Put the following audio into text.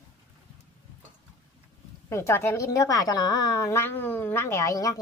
Mình cho thêm ít nước vào cho nó loãng loãng cái ấy nhá.